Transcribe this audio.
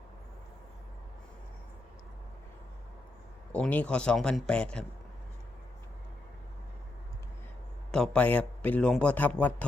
องค์นี้ขอ2,800ครับ ต่อไปครับเป็นหลวงพ่อทับวัด